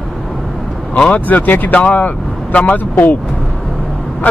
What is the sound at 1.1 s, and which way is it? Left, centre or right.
Speech, left.